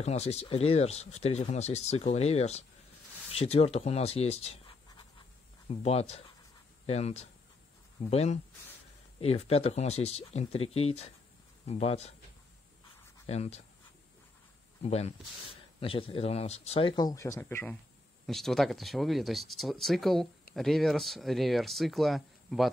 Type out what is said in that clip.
У нас есть реверс, в-третьих, у нас есть цикл реверс, в-четвертых, у нас есть butt and ben, и в-пятых, у нас есть intricate butt and ben. Значит, это у нас cycle, сейчас напишу. Значит, вот так это все выглядит. То есть цикл, реверс, реверс цикла, butt.